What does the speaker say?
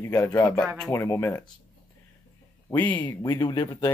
You got to drive about 20 more minutes. We do different things.